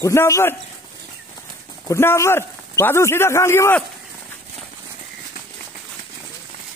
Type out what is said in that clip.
घुटना ऊपर, घुटना ऊपर, बाजू सीधा खान की बस।